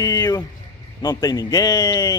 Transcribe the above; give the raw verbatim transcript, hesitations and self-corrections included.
Não tem ninguém.